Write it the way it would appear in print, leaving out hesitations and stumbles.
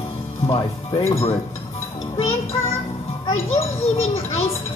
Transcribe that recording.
My favorite. Grandpa, are you eating ice